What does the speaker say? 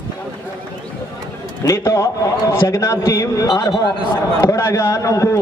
नितो Jagannath team are हो थोड़ा गान उनको।